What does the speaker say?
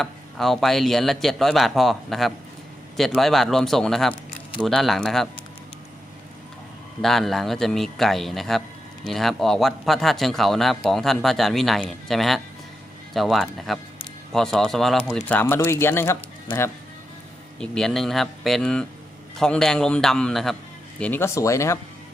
เอาไปเหรียญละ700 บาทพอนะครับ700 บาทรวมส่งนะครับ ดูด้านหลังนะครับ ด้านหลังก็จะมีไก่นะครับนี่นะครับ ออกวัดพระธาตุเชิงเขานะครับ ของท่านพระอาจารย์วินัยใช่ไหมฮะ เจ้าวาดนะครับพศ2563 มาดูอีกเหรียญหนึ่งครับนะครับ อีกเหรียญหนึ่งนะครับ เป็นทองแดงลมดำนะครับ เหรียญนี้ก็สวยนะครับ